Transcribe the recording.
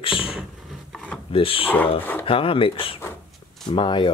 This how I mix my